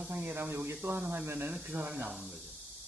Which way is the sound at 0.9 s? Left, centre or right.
Right.